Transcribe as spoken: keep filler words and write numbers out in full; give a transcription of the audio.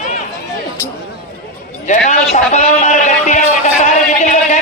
జనాలు సభలో ఉన్నారు, గట్టిగా ఒక్కసారి విజిల్లు.